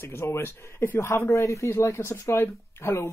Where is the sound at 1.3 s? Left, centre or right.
Left.